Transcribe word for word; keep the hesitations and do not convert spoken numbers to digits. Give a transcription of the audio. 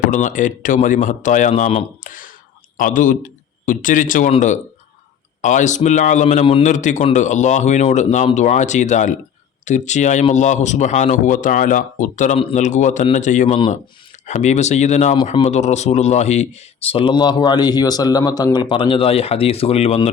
പ്പെടുന്ന ഏറ്റവും അതിമഹത്തായ നാമം. അത് ഉച്ചരിച്ചുകൊണ്ട്, ആ ഇസ്മുൽ ആലമിനെ മുൻനിർത്തിക്കൊണ്ട് അള്ളാഹുവിനോട് നാം ദുആ ചെയ്താൽ തീർച്ചയായും അള്ളാഹു സുബ്ഹാനഹു വതആല ഉത്തരം നൽകുക തന്നെ ചെയ്യുമെന്ന് ഹബീബ് സയ്യിദുന മുഹമ്മദുർ റസൂലുള്ളാഹി സ്വല്ലല്ലാഹു അലൈഹി വസല്ലമ തങ്ങൾ പറഞ്ഞതായി ഹദീസുകളിൽ വന്നിട്ടുണ്ട്.